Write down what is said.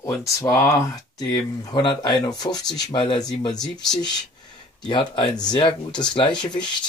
Und zwar dem 151 mal der 77. Die hat ein sehr gutes Gleichgewicht.